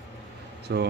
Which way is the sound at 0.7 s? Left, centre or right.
Right.